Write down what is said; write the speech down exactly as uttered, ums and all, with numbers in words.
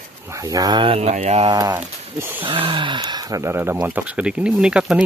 Lumayan lah. Lumayan. Ah, rada-rada montok sedikit ini meningkat meningkat.